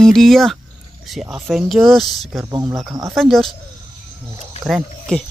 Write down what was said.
Ini dia si Avengers, gerbong belakang Avengers. Keren. Oke,